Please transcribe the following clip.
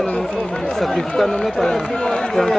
Sacrificándome para levantar.